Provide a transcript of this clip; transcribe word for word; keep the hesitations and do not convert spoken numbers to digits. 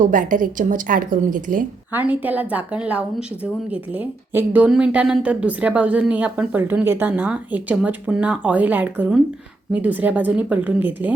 तो बॅटर एक चम्मच ॲड करून घेतले आणि त्याला झाकण लावून शिजवून घेतले. एक दोन मिनिटानंतर दुसऱ्या बाजूनी आपण पलटून घेताना एक चम्मच पुन्हा ऑइल ॲड करून मी दुसऱ्या बाजूनी पलटून घेतले.